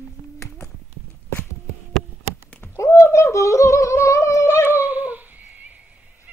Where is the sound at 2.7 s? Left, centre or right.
Left.